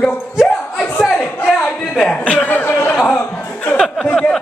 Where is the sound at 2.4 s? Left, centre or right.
Left.